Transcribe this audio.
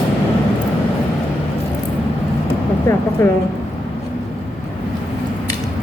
แซ่บผักกะเดา